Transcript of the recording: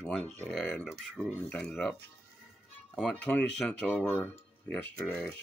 Wednesday, I end up screwing things up. I went 20 cents over yesterday.